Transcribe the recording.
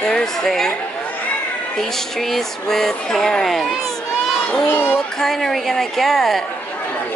Thursday, pastries with parents. Ooh, what kind are we gonna get?